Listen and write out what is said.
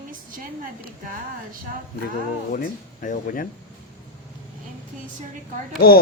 Miss Jen Madrigal. Shout Hindi ko out. kukunin. Ayaw ko niyan. And kay Sir Ricardo. Oh!